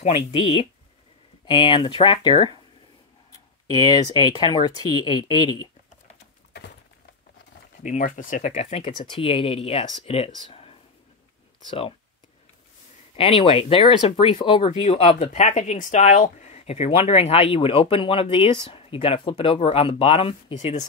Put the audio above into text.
20D, and the tractor is a Kenworth T880. To be more specific, I think it's a T880S. It is. So, anyway, there is a brief overview of the packaging style. If you're wondering how you would open one of these, you got to flip it over on the bottom. You see this